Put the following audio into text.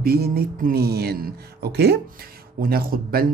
بين اتنين، okay؟ وناخد بالنا.